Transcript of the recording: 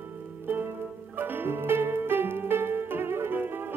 (no speech)